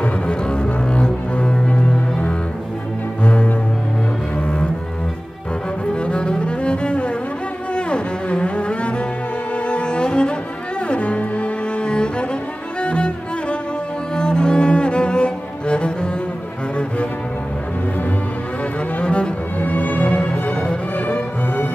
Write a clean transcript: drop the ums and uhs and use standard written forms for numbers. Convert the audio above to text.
(no speech)